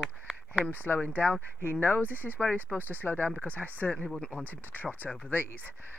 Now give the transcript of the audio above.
Him slowing down. He knows this is where he's supposed to slow down because I certainly wouldn't want him to trot over these.